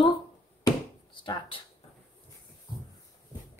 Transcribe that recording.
Start.